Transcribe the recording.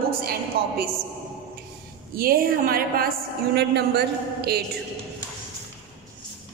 Books and copies. ये है हमारे पास यूनिट नंबर 8।